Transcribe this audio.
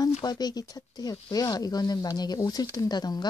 꽈배기 차트였고요. 이거는 만약에 옷을 뜬다던가.